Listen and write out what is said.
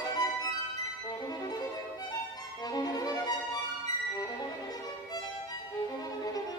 (no speech)